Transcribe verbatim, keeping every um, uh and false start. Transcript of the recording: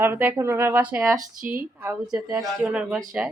আমরা তো এখন ওনার বাসায় আসছি, আবুজাতে আসছি ওনার বাসায়।